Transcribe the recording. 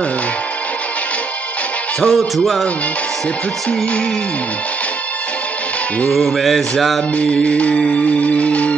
Sans toi, c'est petit. Oh mes amis.